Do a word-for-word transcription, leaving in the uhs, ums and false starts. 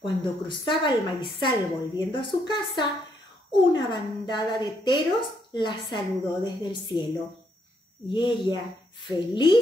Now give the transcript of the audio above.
Cuando cruzaba el maizal volviendo a su casa, una bandada de teros la saludó desde el cielo. Y ella, feliz,